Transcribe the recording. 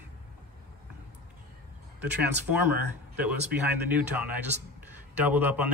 The transformer that was behind the Nutone. I just doubled up on